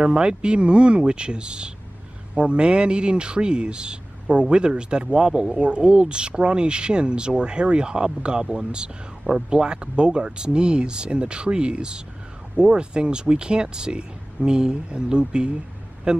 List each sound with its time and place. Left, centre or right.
0.0 s a man's voice: centre